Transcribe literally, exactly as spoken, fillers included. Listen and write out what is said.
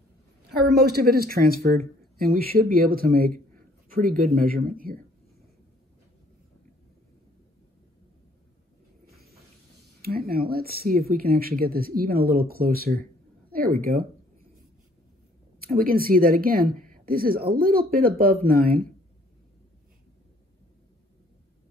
However, most of it is transferred, and we should be able to make a pretty good measurement here. All right, now let's see if we can actually get this even a little closer. There we go. And we can see that, again, this is a little bit above nine.